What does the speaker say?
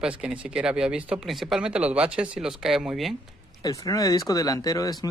Que ni siquiera había visto, principalmente los baches, sí los cae muy bien. El freno de disco delantero es un